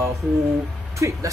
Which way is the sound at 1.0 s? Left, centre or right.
Right.